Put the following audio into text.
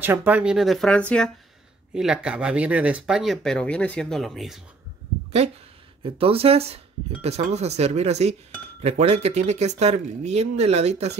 Champagne viene de Francia y la cava viene de España, pero viene siendo lo mismo. ¿Ok? Entonces empezamos a servir así. Recuerden que tiene que estar bien heladita así.